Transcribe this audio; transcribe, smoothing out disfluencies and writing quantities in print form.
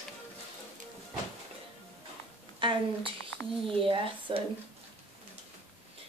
And yeah, so.